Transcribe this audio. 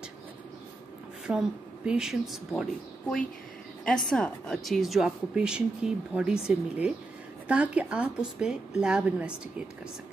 From patient's body, कोई ऐसा चीज़ जो आपको पेशेंट की बॉडी से मिले ताकि आप उस पर लैब इन्वेस्टिगेट कर सकें।